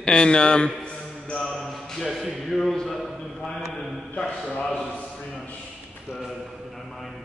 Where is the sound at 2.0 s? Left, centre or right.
Centre.